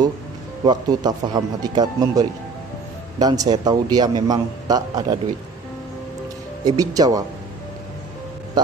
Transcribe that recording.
Waktu tak faham hakikat memberi. Dan saya tahu dia memang tak ada duit. Ebit jawab, tak.